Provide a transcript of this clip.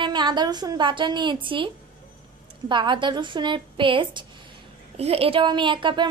আমি আদা রসুন বাটা নিয়েছি বা আদা রসুনের পেস্ট, এটাও আমি 1 কাপের।